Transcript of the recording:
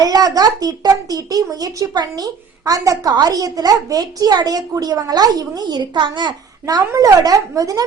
அழகா திட்டம் தீட்டி முயற்சி பண்ணி அந்த காரியத்துல வெற்றி அடையக்கூடியவங்களா இவங்க இருக்காங்க. நம்மளோட மிதுன.